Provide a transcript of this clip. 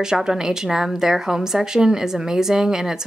Shopped on H&M, their home section is amazing and it's